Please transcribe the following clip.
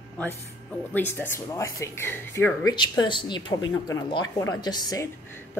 Or at least that's what I think. If you're a rich person, you're probably not going to like what I just said. But